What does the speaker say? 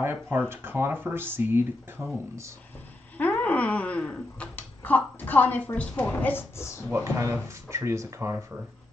Apart conifer seed cones. Coniferous forests. What kind of tree is a conifer?